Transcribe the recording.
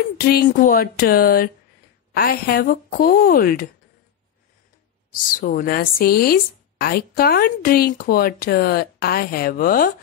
Drink water. I have a cold. Sona says, I can't drink water. I have a